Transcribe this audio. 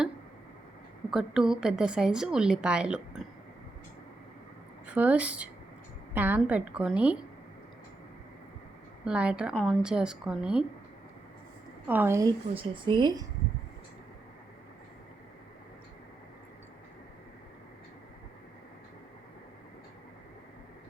ఒక 2 పెద్ద సైజు ఉల్లిపాయలు. ఫస్ట్ ప్యాన్ పెట్టుకొని లైటర్ ఆన్ చేసుకొని ఆయిల్ పోసేసి.